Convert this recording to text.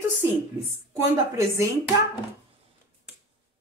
Simples, quando apresenta.